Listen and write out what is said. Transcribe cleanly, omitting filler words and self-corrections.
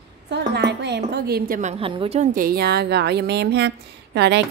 Số hotline của em có ghim trên màn hình của chú anh chị gọi giùm em ha. Rồi đây.